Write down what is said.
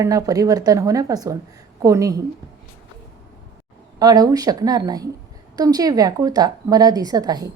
परिवर्तन होण्यापासून कोणीही अडवू शकणार नाही. तुमची व्याकुळता मला दिसत आहे.